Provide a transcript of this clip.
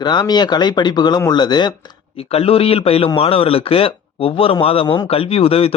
கிராமிய கலை படிப்புகளும் உள்ளது. இக்கல்லூரியில் பயிலும் மாணவர்களுக்கு ஒவ்வொரு மாதமும் கல்வி உதவித்தொகை.